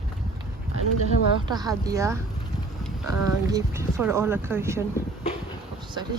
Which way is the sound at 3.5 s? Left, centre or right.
Centre.